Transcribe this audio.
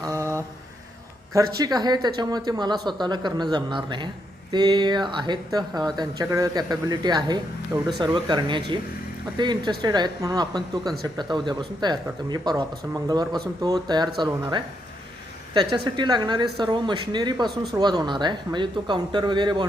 खर्चिक आहे, त्याच्यामुळे ते मला स्वतःला करणं जमणार नाही. ते आहेत, त्यांच्याकडे कॅपॅबिलिटी आहे एवढं सर्व करण्याची. मग ते इंटरेस्टेड आहेत म्हणून आपण तो कन्सेप्ट आता उद्यापासून तयार करतो, म्हणजे परवापासून, मंगळवारपासून तो तयार चालू होणार आहे. त्याच्यासाठी लागणारे सर्व मशिनरीपासून सुरुवात होणार आहे, म्हणजे तो काउंटर वगैरे.